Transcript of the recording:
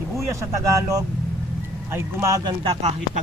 Sibuyas sa Tagalog ay gumaganda kahit.